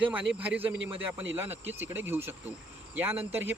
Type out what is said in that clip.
आणि भारी जमिनीमध्ये आपण हिला नक्कीच इकडे घेऊ शकतो. यानंतर हे.